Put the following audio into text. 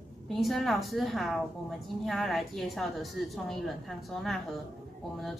评审老师好，我们今天要来介绍的是创意冷烫收纳盒。我们的。